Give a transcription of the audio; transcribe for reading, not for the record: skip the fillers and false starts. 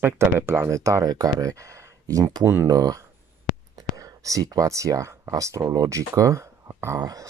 Aspectele planetare care impun situația astrologică a